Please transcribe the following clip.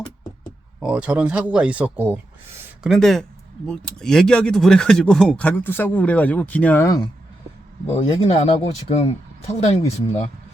저런 사고가 있었고, 그런데 뭐 얘기하기도 그래가지고 가격도 싸고 그래가지고 그냥 뭐 얘기는 안 하고 지금 타고 다니고 있습니다.